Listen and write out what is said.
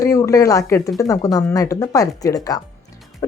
ചെറിയ ഉരുളകളാക്കി എടുത്തിട്ട് നമുക്ക് നന്നായിട്ടൊന്ന് പരത്തിയെടുക്കാം.